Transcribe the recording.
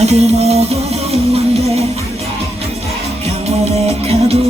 약을 먹어도 안 돼. 병원에 가도.